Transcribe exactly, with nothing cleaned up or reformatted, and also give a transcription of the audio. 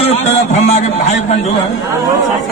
तरफ हमारे भाई बंधु हैं।